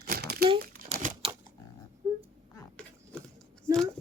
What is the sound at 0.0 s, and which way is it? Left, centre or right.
Crumpling, right.